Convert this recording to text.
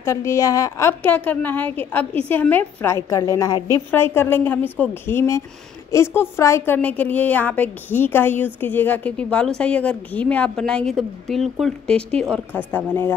कर लिया है। अब क्या करना है कि अब इसे हमें फ्राई कर लेना है। डीप फ्राई कर लेंगे हम इसको घी में। इसको फ्राई करने के लिए यहाँ पे घी का ही यूज़ कीजिएगा, क्योंकि बालूशाही अगर घी में आप बनाएंगी तो बिल्कुल टेस्टी और खस्ता बनेगा।